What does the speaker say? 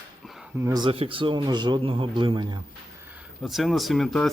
Не зафіксовано жодного блимання. Оце у нас імітація.